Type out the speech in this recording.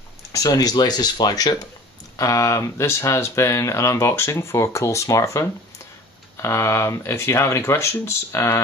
Sony's latest flagship. This has been an unboxing for Cool Smartphone. If you have any questions,